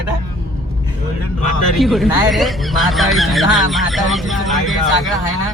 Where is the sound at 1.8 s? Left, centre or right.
Centre.